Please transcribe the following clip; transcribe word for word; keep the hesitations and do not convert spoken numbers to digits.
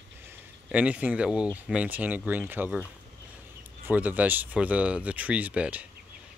Anything that will maintain a green cover for the veg for the, the trees bed.